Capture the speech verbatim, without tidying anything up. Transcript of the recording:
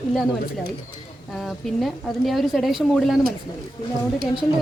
ഇല്ലയെന്ന് മനസ്സിലായി. ആ, പിന്നെ അതിൻ്റെ ആ ഒരു സെഡേഷൻ മോഡിലാന്ന് മനസ്സിലായി. പിന്നെ അതുകൊണ്ട് ടെൻഷൻ.